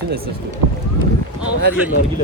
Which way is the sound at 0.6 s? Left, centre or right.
Right.